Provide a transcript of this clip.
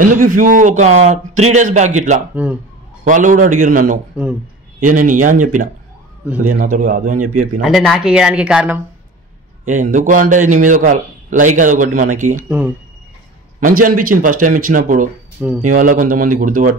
ఎందుకు ఫ్యూ ఒక 3 days back ఇట్లా వాళ్ళు కూడా అడిగారు నన్ను, ఏ నేను ఇయ్యా అని చెప్పిన, లేదు నాతో కాదు అని చెప్పి చెప్పిన. అంటే నాకు ఇయ్యడానికి కారణం? ఏ ఎందుకు అంటే నీ మీద ఒక లైక్ అదొకటి మనకి మంచిగా అనిపించింది ఫస్ట్ టైం ఇచ్చినప్పుడు. మీ వల్ల కొంతమంది గుర్తుపట్టారు.